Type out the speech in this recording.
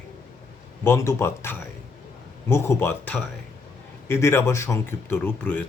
বন্দ্যোপাধ্যায়, মুখোপাধ্যায়, এদের আবার সংক্ষিপ্ত রূপ রয়েছে।